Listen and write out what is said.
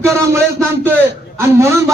करामुळेच नांदतोय आणि म्हणून.